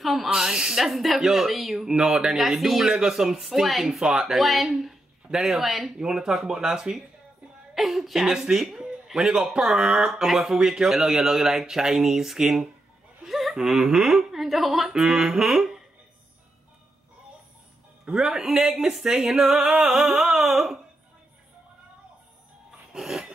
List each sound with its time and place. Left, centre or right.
0.0 s speech: centre
0.3 s speech: centre
5.9 s speech: centre
13.2 s a sound: centre
13.6 s speech: centre
18.0 s speech: centre
22.9 s a sound: centre